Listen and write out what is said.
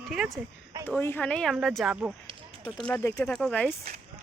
ঠিক আছে? তো ওইখানেই আমরা যাব। তো তোমরা দেখতে থাকো গাইস।